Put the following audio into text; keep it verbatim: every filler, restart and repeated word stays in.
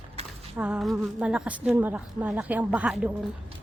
Um, malakas doon, malaki, malaki ang baha doon.